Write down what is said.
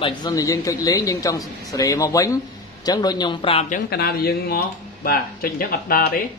បើសិនជាយើងចុចលេងយើងចង់សេរីមកវិញអញ្ចឹងដូចខ្ញុំប្រាប់អញ្ចឹងកាលណាដែលយើងមកបាទចុចអញ្ចឹងអត់ដើរទេ។